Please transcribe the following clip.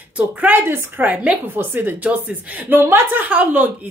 To cry this cry, make we for see the justice, no matter how long e.